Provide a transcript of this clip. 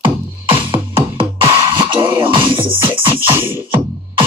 Damn, you's a sexy chick.